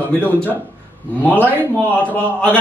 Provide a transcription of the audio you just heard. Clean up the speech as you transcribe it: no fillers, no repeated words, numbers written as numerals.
धमिलो हुन्छ। मलाई म अथवा।